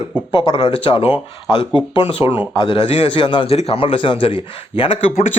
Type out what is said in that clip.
குப்பை படம் நடித்தாலும் அது குப்பைன்னு சொல்லணும். அது ரஜினி ரசிகா இருந்தாலும் சரி, கமல் ரசிகா இருந்தாலும் சரி. எனக்கு பிடிச்ச.